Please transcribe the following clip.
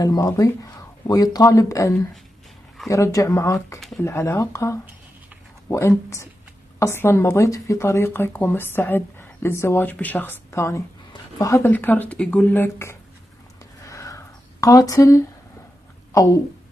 الماضي ويطالب أن يرجع معاك العلاقة، وأنت أصلا مضيت في طريقك ومستعد للزواج بشخص ثاني. فهذا الكرت يقول لك قاتل أو.